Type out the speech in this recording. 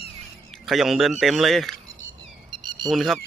ขยองเดินเต็มเลย นู่นครับ